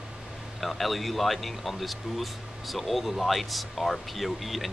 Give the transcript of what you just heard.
LED lighting on this booth, so all the lights are PoE and